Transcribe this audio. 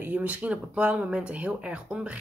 Je misschien op bepaalde momenten heel erg onbegrepen.